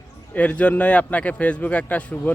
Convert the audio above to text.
এর জন্যই আপনাকে ফেসবুক একটা শুভ।